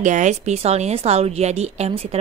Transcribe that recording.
Guys, Pisol ini selalu jadi MC.